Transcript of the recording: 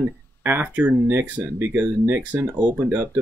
After Nixon, because Nixon opened up the